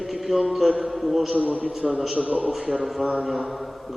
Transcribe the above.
Wielki Piątek ułożę modlitwę naszego ofiarowania.